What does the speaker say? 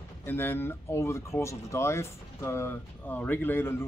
And then over the course of the dive, the regulator